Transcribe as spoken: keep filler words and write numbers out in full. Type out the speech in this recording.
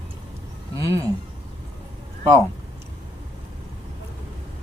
Mm. Wow.